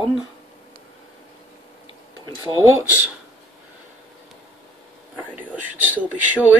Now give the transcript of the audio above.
On. 0.4 watts. Radio should still be showing.